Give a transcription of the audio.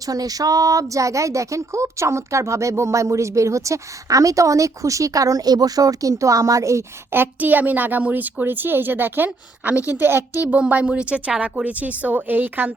পেছনে সব জায়গায় দেখেন খুব চমৎকারভাবে বোম্বাই মরিচ বের হচ্ছে। আমি তো অনেক খুশি, কারণ এবছর কিন্তু আমার এই একটি আমি নাগামরিচ করেছি। এই যে দেখেন, আমি কিন্তু একটি বোম্বাই মরিচের চারা করেছি। সো এইখান